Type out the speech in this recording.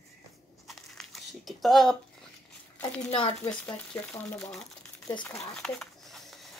Shake it up. I do not respect your form of art. This craft.